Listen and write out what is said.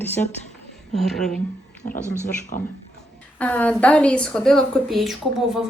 50 гривень разом з вершками. Далі сходила в Копієчку, бо в